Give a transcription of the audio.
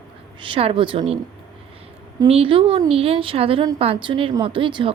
সার্বজনীন। মিলু ও নীরেন সাধারণ পাঁচজনের মতোই।